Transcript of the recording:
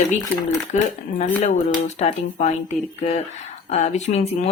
Week உங்களுக்கு நல்ல ஒரு ஸ்டார்டிங் பாயிண்ட் இருக்கு, which means.